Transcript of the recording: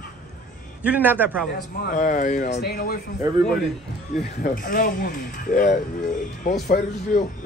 You didn't have that problem. That's mine. You know, staying away from everybody. Women. You know. I love women. Yeah, most fighters do.